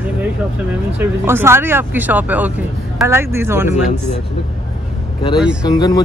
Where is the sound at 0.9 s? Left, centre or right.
Centre.